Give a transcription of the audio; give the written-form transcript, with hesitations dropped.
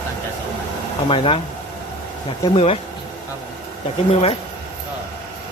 ตั้งใจซ้อมใหม่ เอาใหม่นะ อยากแก้มือไหม ครับผม อยากแก้มือไหม ก็